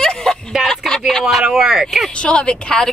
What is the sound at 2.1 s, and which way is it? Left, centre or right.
Speech, left.